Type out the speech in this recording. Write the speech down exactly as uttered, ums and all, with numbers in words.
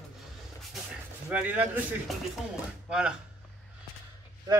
Je vais aller l'agresser. Voilà. Là,